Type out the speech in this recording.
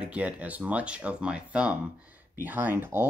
To get as much of my thumb behind all